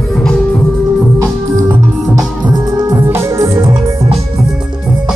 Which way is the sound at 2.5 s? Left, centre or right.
Right.